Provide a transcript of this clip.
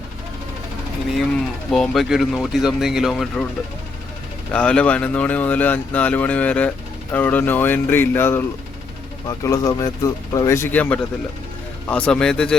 ഇനിയും ബോംബെക്ക് ഒരു 100 something kilometre ഉണ്ട്. രാവിലെ 11 മണി മുതൽ 4 മണി വരെ അവിടെ നോ എൻട്രി ഇല്ലാതുള്ളൂ. ബാക്കിയുള്ള സമയത്ത് പ്രവേശിക്കാൻ പറ്റത്തില്ല. ആ സമയത്ത്.